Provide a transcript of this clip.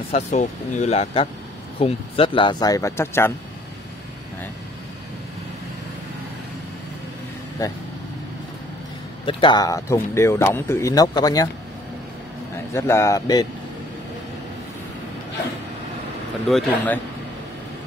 Sắt xô cũng như là các khung rất là dày và chắc chắn. Đấy. Đây. Tất cả thùng đều đóng từ inox các bác nhé. Đấy, rất là bền. Phần đuôi thùng đây.